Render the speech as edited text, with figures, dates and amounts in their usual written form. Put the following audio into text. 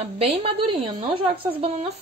Bem madurinha, não jogue essas bananas.